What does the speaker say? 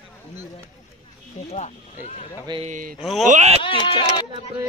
Ei, habe. Wah, ticha.